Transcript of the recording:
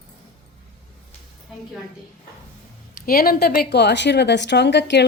Thank you aunty. ಏನಂತ ಬೇಕು ಆಶೀರ್ವಾದ? ಸ್ಟ್ರಾಂಗಾಗಿ ಕೇಳು.